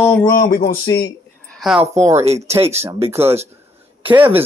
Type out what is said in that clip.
Long run, we're going to see how far it takes him, because Kev is